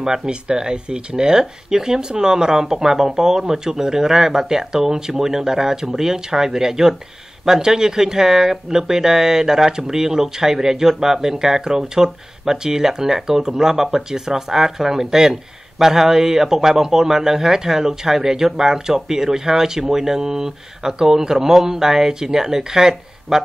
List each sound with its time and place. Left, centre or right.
0.0 s a man's voice: centre